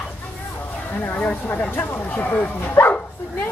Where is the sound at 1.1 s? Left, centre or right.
Left.